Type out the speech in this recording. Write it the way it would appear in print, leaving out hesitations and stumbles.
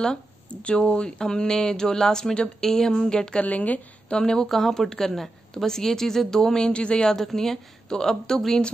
जो हमने जो लास्ट में जब ए हम गेट कर लेंगे तो हमने वो कहाँ पुट करना है। तो बस ये चीज़ें, दो मेन चीज़ें याद रखनी है। तो अब तो ग्रीन्स।